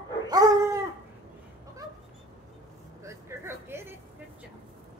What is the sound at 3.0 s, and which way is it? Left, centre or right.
Vehicle, centre.